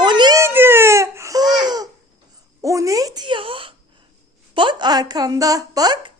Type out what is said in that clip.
O neydi? O neydi ya? Bak arkanda bak.